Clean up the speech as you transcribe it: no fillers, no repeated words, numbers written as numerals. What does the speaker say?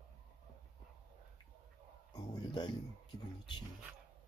O olho da língua, que bonitinho.